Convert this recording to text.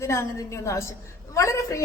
അങ്ങനെ ഇതിന്റെ ഒന്നും ആവശ്യം, വളരെ ഫ്രീ.